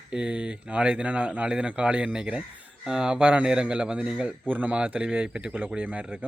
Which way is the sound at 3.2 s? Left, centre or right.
Right.